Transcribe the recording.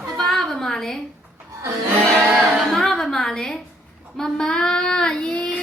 ပပကဘယ်မှာလဲ။မမကဘယ်မှာလဲ။မမရေ။